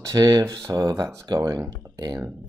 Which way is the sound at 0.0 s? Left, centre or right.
Right.